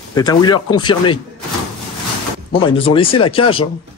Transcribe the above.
C'est un wheeler confirmé. Bon bah ils nous ont laissé la cage, hein.